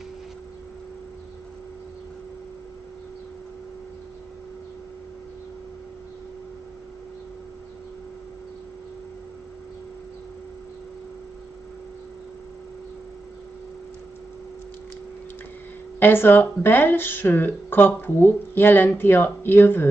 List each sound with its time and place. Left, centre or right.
16.0 s speech: left